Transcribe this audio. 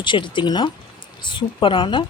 எடுத்திங்கன்னா சூப்பரான.